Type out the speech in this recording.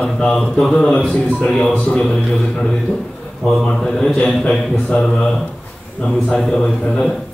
ಅಂತ ದೊಡ್ಡ ದೊಡ್ಡ ವೆಬ್ ಸೀರೀಸ್ಗಳಿಗೆ ಅವ್ರ ಸ್ಟುಡಿಯೋದಲ್ಲಿ ಮ್ಯೂಸಿಕ್ ನಡೆದಿತ್ತು, ಅವ್ರು ಮಾಡ್ತಾ ಇದ್ದಾರೆ. ಜಯಂತ್ ಕಾಯ್ಕಿಣಿ ಸರ್ ನಮಗೆ ಸಾಹಿತ್ಯ ಬರೀತಾ ಇದ್ದಾರೆ.